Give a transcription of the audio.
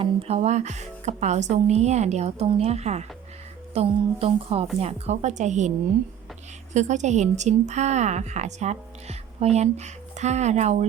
เพราะว่ากระเป๋าทรงนี้เดี๋ยวตรงเนี้ยค่ะ ตรงขอบเนี่ยเขาก็จะเห็น คือเขาจะเห็นชิ้นผ้าค่ะชัด เพราะฉะนั้นถ้าเรา